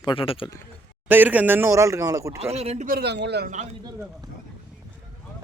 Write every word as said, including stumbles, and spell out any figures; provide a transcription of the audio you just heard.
பட்டடக்கல் இருக்கு. இந்த இன்னும் ஒரு ஆள் இருக்காங்களா, கூட்டிட்டு வரேன். ரெண்டு பேர் இருக்காங்க உள்ள, நாலஞ்சு பேர் இருக்காங்க.